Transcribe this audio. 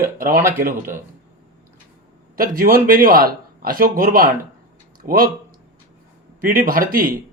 रवाना केलं होतं. तर जीवन बेनिवाल, अशोक घोरबांड व PD Bharti.